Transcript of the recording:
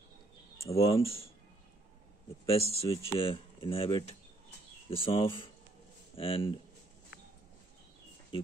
Worms, the pests which inhabit the Saunf, and you